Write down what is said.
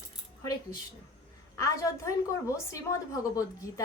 হরে কৃষ্ণ। আজ অধ্যয়ন করব শ্রীমদ্ ভগবদ্ গীতা।